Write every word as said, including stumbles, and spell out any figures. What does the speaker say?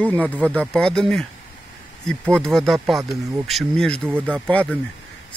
Над водопадами и под водопадами, в общем, между водопадами.